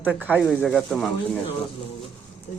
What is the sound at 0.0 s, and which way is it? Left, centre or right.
Speech, centre.